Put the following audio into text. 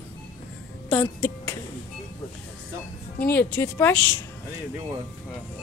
You need a toothbrush? I need a new one.